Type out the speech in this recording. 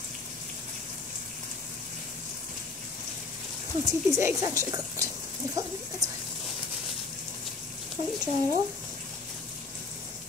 Let's see if these eggs actually cooked. They probably, that's fine. Alright, dry it off.